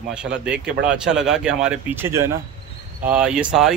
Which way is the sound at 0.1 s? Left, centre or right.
Centre.